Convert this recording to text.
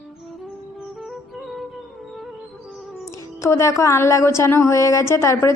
তো দেখো আলনা গোছানো হয়ে গেছে, তারপরে।